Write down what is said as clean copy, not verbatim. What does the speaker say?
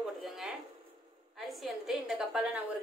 போட்டுக்கோங்க. அரிசி வந்துட்டு இந்த கப்பால் நான் ஒரு